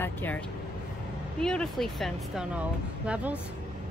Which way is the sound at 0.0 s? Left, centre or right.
Centre.